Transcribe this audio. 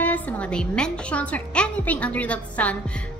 sa mga dimensions, or anything under the sun.